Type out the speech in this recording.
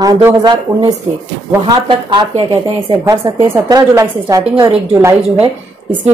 2019 के, वहां तक आप क्या कहते हैं इसे भर सकते हैं। 17 जुलाई से स्टार्टिंग है और 1 जुलाई जो है इसकी।